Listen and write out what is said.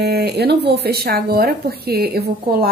Eu não vou fechar agora, porque eu vou colar.